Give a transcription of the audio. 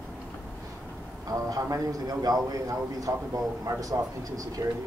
Hi, my name is Neil Galloway, and I will be talking about Microsoft Intune Security.